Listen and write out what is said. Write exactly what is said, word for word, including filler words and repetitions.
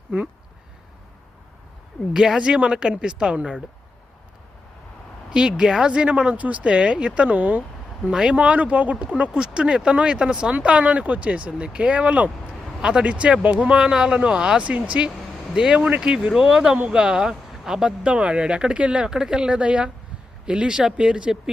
Gehazi మనకు కనిపిస్తూ ఉన్నాడు. ఈ గేహజీని మనం చూస్తే ఇతను నయమాను పోగొట్టుకున్న కుష్టుని ఇతను ఇతని సంతానానికి వచ్చేసింది. కేవలం అతడిచ్చే బహుమానాలను ఆశించి దేవునికి విరోధముగా అబద్ధం ఆడాడు. ఎక్కడికి వెళ్ళావు? ఎక్కడికి వెళ్ళలేదయ్యా? ఎలీషా పేరు చెప్పి.